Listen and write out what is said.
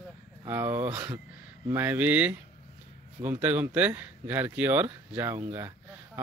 और मैं भी घूमते घूमते घर की ओर जाऊंगा।